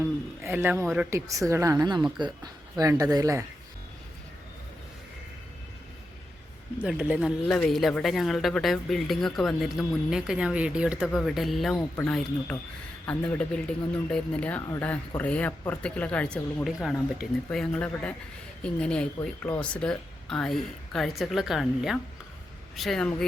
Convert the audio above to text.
എല്ലാം ഓരോ ടിപ്സുകളാണ് നമുക്ക് വേണ്ടത് അല്ലേ. ഇതുണ്ടല്ലേ, നല്ല വെയിൽ. അവിടെ ഞങ്ങളുടെ ഇവിടെ ബിൽഡിങ്ങൊക്കെ വന്നിരുന്നു. മുന്നേയൊക്കെ ഞാൻ വീഡിയോ എടുത്തപ്പോൾ ഇവിടെ എല്ലാം ഓപ്പൺ ആയിരുന്നു കേട്ടോ. അന്ന് ഇവിടെ ബിൽഡിങ്ങൊന്നും ഉണ്ടായിരുന്നില്ല. അവിടെ കുറേ അപ്പുറത്തേക്കുള്ള കാഴ്ചകളും കൂടി കാണാൻ പറ്റിയിരുന്നു. ഇപ്പോൾ ഞങ്ങളവിടെ ഇങ്ങനെയായിപ്പോയി, ക്ലോസ്ഡ് ആയി, കാഴ്ചകൾ കാണില്ല. പക്ഷേ നമുക്ക്.